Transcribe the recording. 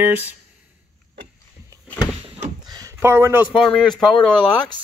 Power windows, power mirrors, power door locks.